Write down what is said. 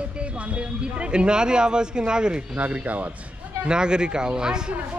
ए, नारी आवाज कि नागरिक? नागरिक आवाज। नागरिक आवाज।